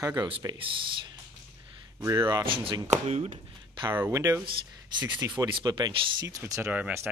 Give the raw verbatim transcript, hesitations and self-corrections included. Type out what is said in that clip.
Cargo space. Rear options include power windows, sixty forty split bench seats with center armrest.